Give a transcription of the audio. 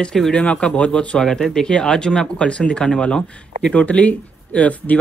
इसके वीडियो में आपका बहुत बहुत स्वागत है। देखिए आज जो मैं आपको कलेक्शन दिखाने वाला हूँ ये टोटली।